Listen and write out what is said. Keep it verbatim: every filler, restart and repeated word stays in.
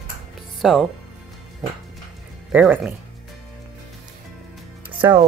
So, bear with me. So,